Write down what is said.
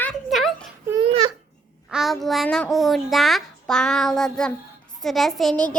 Gel. Ablanı orada bağladım. Sıra seni.